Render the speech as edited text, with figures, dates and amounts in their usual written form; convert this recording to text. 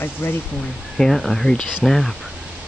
I was ready for him. Yeah, I heard you snap.